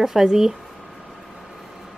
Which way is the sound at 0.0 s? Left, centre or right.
Centre.